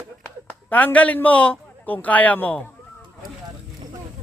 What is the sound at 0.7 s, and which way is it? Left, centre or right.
Speech, centre.